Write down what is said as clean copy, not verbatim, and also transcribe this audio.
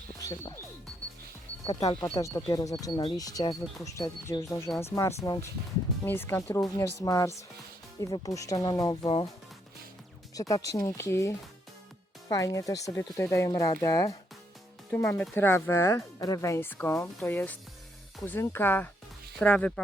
Pokrzywa. Katalpa też dopiero zaczyna liście wypuszczać, gdzie już zdążyła zmarznąć. Miskant również zmarzł i wypuszcza na nowo. Przetaczniki fajnie też sobie tutaj dają radę. Tu mamy trawę reweńską. To jest kuzynka trawy.